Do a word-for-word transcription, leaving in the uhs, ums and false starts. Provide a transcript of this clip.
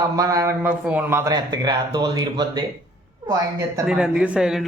అమ్మ నాన్నకి మా ఫోన్ మాత్రం ఎత్తకిరా, దోలు తీరిపోద్ది. వాయించేస్తారు. నేను అందుకే సైలెంట్.